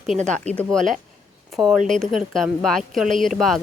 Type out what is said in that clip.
പിന്നെ ദാ ഇതുപോലെ ഫോൾഡ് ചെയ്ത് എടുക്കാം. ബാക്കിയുള്ള ഈ ഒരു ഭാഗം.